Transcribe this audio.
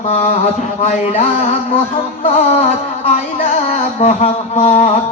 I love Muhammad, I love Muhammad.